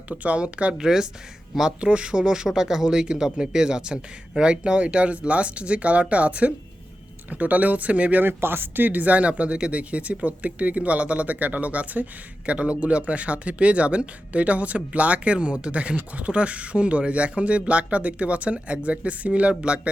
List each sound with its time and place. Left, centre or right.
0.2 s speech: right
0.8 s speech: centre; by 8.2 s right
8.2 s speech: right
8.9 s speech: right